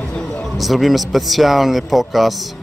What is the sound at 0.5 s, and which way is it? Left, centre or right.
Speech, centre.